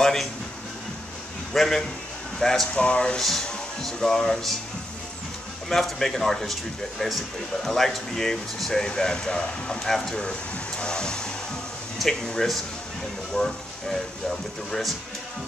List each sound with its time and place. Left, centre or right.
0.0 s speech: centre
1.5 s speech: centre
2.7 s speech: centre
3.2 s speech: centre
5.7 s speech: centre
10.2 s speech: centre
12.3 s speech: centre